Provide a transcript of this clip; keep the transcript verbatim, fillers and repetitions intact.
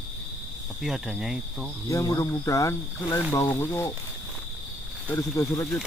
Tapi adanya itu. Ya mudah-mudahan selain bawang itu dari saudara-saudara kita.